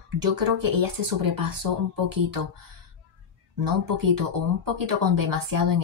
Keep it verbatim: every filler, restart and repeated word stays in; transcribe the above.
Yo creo que ella se sobrepasó un poquito, no un poquito, o un poquito con demasiado en